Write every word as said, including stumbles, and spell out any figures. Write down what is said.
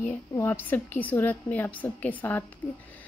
है, वो आप सब की सूरत में, आप सब के साथ।